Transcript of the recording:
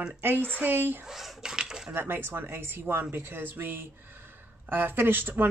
180, and that makes 181 because we finished